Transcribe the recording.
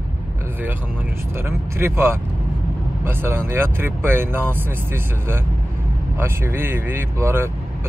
Özü yaxından göstərim. Trip A məsələn, ya Trip B, indi hansını istəyirsiniz də. H, V, V, bunları.